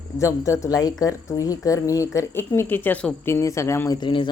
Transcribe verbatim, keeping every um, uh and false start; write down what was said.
जमतं तुलाही कर, तूही कर, मीही कर, एकमेकीच्या सोबतीने सगळ्या मैत्रिणी.